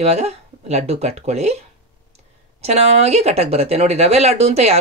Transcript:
ಇವಾಗ ಲಡ್ಡು ಕಟ್ಕೊಳ್ಳಿ, ಚೆನ್ನಾಗಿ ಕಟ್ಟಕ್ಕೆ ಬರುತ್ತೆ ನೋಡಿ. ರವೆ ಲಡ್ಡು ಅಂತ ಯಾರು.